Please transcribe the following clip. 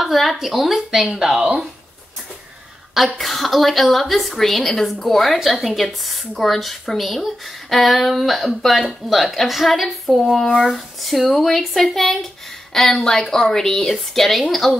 Love that. The only thing though, I love this green. It is gorge. I think it's gorge for me. But look, I've had it for 2 weeks, I think, and like already it's getting a